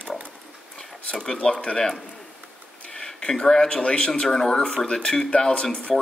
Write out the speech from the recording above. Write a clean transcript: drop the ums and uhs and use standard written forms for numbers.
April. So good luck to them. Congratulations are in order for the 2014.